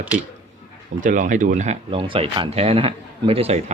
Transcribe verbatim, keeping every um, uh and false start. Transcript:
ติ ผมจะลองให้ดูนะฮะ ลองใส่ถ่านแท้นะฮะ ไม่ได้ใส่ถ่าน